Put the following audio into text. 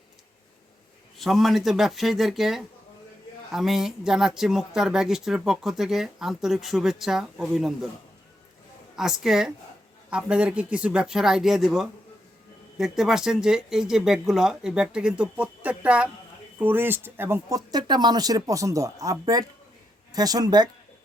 সম্মানিত ব্যবসায়ীদেরকে আমি জানাচ্ছি মুক্তার ব্যাগ স্টোরের পক্ষ থেকে আন্তরিক শুভেচ্ছা, অভিনন্দন। আজকে আপনাদেরকে কিছু ব্যবসার আইডিয়া দেব। দেখতে পাচ্ছেন যে এই যে ব্যাগগুলো, এই ব্যাগটা কিন্তু প্রত্যেকটা ট্যুরিস্ট এবং প্রত্যেকটা মানুষের পছন্দ, update fashion bag.